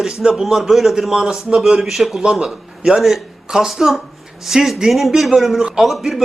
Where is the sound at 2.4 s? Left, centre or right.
Centre.